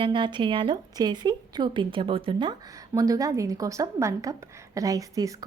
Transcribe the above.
విధంగా చేయాలో చేసి చూపించబోతున్నా. ముందుగా దీనికోసం 1 కప్ రైస్ తీసుకో.